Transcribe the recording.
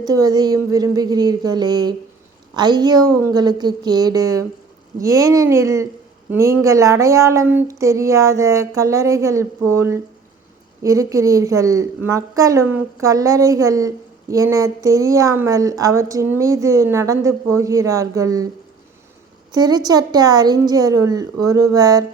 செலுத்துவதையும் விரும்புகிறீர்களே. ஐயோ, உங்களுக்குக் கேடு! ஏனெனில் நீங்கள் அடையாளம் தெரியாத கல்லறைகள்போல் இருக்கிறீர்கள். மக்களும் கல்லறைகள் எனத் தெரியாமல் அவற்றின்மீது நடந்து போகிறார்கள். திருச்சட்ட அறிஞருள் ஒருவர்.